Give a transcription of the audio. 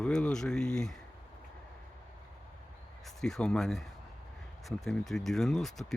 Виложив її. Стріха в мене сантиметрів 90.